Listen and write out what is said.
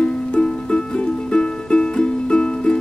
(no speech)